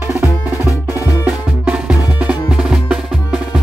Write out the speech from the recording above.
(no speech)